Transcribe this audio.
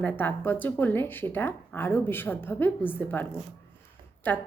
তাৎপর্য পড়লে সেটা আরও বিশদভাবে বুঝতে পারবো।